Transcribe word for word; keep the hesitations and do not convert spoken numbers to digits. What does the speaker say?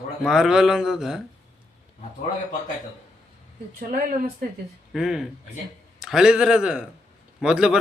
Marvel ಒಂದದ. ತೋಳಗೆ Perk ಆಯ್ತದ. ಇದು ಚಲೋ ಇಲ್ಲ ಅನಿಸ್ತೈತಿ ಇದು. ಹ್ಞೂ, ಹಳಿದ್ರ ಅದು ಮೊದ್ಲು.